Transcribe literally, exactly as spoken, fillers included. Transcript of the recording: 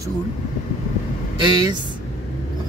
Azul es.